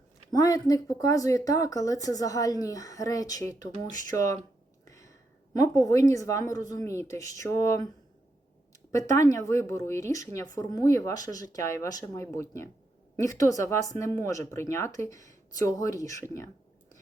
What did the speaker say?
Маятник показує так, але це загальні речі, тому що ми повинні з вами розуміти, що питання вибору і рішення формує ваше життя і ваше майбутнє. Ніхто за вас не може прийняти цього рішення.